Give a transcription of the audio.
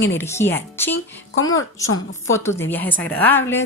Energía Qi, como son fotos de viajes agradables.